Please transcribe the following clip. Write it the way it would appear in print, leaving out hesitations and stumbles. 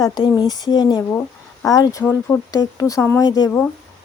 সাথে মিশিয়ে নেব আর ঝোল ফুটতে একটু সময় দেব।